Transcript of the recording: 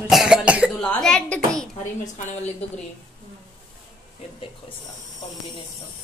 मिर्च खाने वाले लिख दो लाल, रेड ग्रीन। हरी मिर्च खाने वाले लिख दो ग्रीन। ये देखो इसका कॉम्बिनेशन।